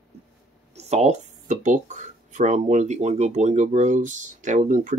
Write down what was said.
Thoth, the book from one of the Oingo Boingo Bros. That would have been pretty